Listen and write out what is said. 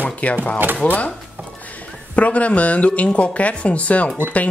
Aqui a válvula. Programando em qualquer função o tempo.